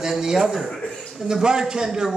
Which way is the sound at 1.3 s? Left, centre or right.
Right.